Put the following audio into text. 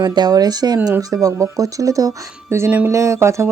দেওর এসে আমার সাথে বক বক করছিলো, তো দুজনে মিলে কথা।